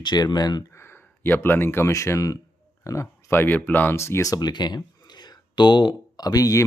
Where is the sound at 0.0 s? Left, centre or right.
Left.